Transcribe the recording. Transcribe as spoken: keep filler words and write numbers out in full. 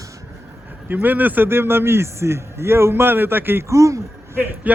І ми не сидимо на місці. Є у мене такий кум.